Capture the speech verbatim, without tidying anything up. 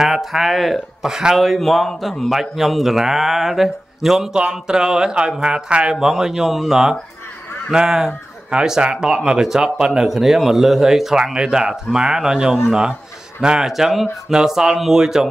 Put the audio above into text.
ថែប្រហើយហ្មងទៅ មិនបាច់ខ្ញុំកណាទេ ញោមគាំទ្រឲ្យមហាថែហ្មងឲ្យញោមណោះណា។ ហើយសាដកមកកញ្ចប់ប៉ុណ្ណឹងគ្នាមកលើសអីខ្លាំងអីតែអាត្មាណោះញោមណោះណា។ អញ្ចឹងនៅសល់មួយចុង។